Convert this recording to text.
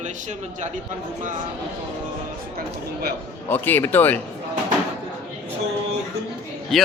Malaysia menjadi tuan rumah untuk Sukan Commonwealth. Okey, betul. So Ya.